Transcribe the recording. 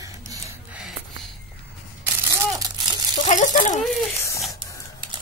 ତୁ ଖାଇଦଉଛୁ ତାହେଲେ?